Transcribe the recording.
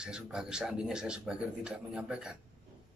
Syekh Subakir, seandainya Syekh Subakir tidak menyampaikan.